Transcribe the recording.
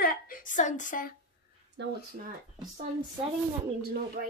Sunset. No, it's not. Sun setting, that means no bright.